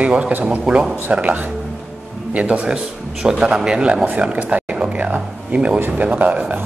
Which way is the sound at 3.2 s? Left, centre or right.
Centre.